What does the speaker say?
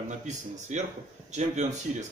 Написано сверху Champion Series.